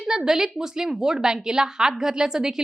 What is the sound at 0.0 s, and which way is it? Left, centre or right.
A woman's voice, centre.